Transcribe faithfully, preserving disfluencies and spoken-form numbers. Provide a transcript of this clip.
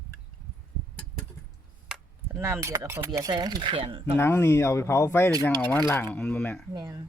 น้ำเดือดเอาข้าวเบียร์ใส่มันสิแข็ง หนังนี่เอาไปเผาไฟแล้วยังเอามาล้างมันบ่แม่ แม่น